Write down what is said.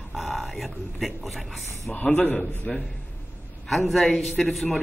役でございます。まあ、犯罪者ですね。犯罪してるつもり。